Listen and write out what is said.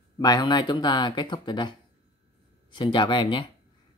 Bài hôm nay chúng ta kết thúc tại đây. Xin chào các em nhé.